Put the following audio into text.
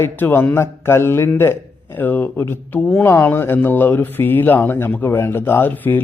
ആയിട്ട് വന്ന കല്ലിന്റെ ഒരു തൂണാണ് എന്നുള്ള ഒരു ഫീലാണ് നമുക്ക് വേണ്ടത്. ആ ഒരു ഫീൽ.